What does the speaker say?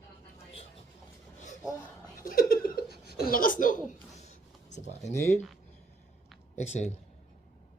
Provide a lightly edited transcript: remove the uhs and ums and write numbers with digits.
Ang lakas, no? Isa pa. Inhale. Exhale.